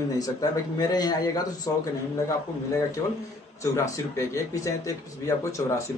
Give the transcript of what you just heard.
नहीं सकता है। बाकी मेरे यहाँ आइएगा तो 100 के नहीं मिलेगा, आपको मिलेगा केवल 84 रुपये के। एक पीस चाहिए तो एक पीस भी आपको 84।